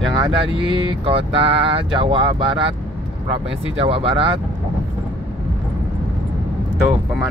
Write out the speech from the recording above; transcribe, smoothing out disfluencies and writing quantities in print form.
Yang ada di kota Jawa Barat, Provinsi Jawa Barat. Tuh pemandangan.